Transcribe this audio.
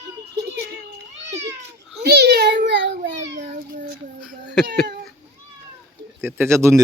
ते त्याच्या दोन.